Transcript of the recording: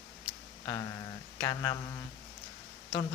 การนำ ต้น